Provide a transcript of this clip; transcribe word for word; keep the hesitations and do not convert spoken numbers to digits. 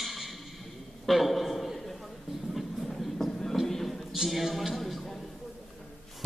O. The end.